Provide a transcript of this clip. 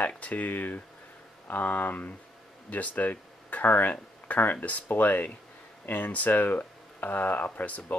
To just the current display. And so I'll press the